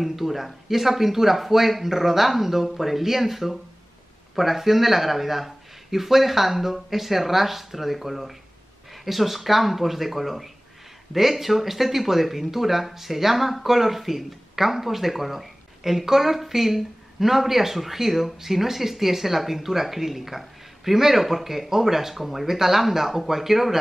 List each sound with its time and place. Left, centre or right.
0.0 s speech: centre